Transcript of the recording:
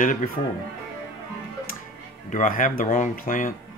Did it before. Do I have the wrong plant?